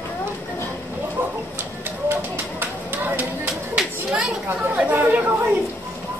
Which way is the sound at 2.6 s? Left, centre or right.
Right.